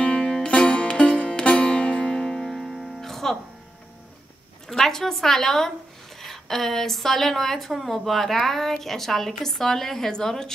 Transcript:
خب بچه ها سلام، سال نوتون مبارک. انشالله که سال.